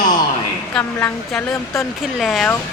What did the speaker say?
กำลังจะเริ่มต้นขึ้นแล้ว